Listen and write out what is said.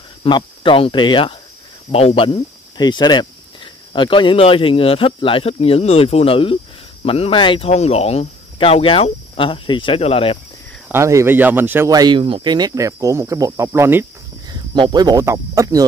Mập tròn trịa, bầu bỉnh thì sẽ đẹp. Có những nơi thì người thích lại thích những người phụ nữ mảnh mai thon gọn, cao gáo thì sẽ cho là đẹp. Thì bây giờ mình sẽ quay một cái nét đẹp của một cái bộ tộc Lonit, một cái bộ tộc ít người.